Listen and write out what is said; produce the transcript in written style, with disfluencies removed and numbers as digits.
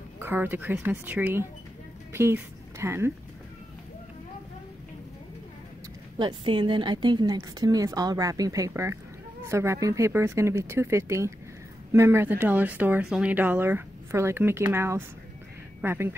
Car with the Christmas tree, piece 10. Let's see, and then I think next to me is all wrapping paper. So wrapping paper is going to be $2.50. Remember, at the dollar store, it's only $1 for like Mickey Mouse wrapping